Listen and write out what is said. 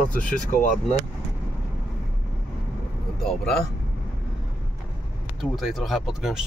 To wszystko ładne. Dobra. Tutaj trochę podgęszczone.